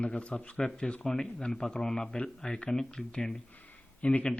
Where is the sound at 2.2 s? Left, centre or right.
Centre.